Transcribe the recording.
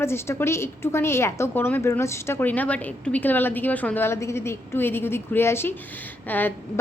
চেষ্টা করি একটুখানি, এই এত গরমে বেরোনোর চেষ্টা করি না, বাট একটু বিকেলবেলার দিকে বা সন্ধ্যাবেলার দিকে যদি একটু এদিক ওদিক ঘুরে আসি।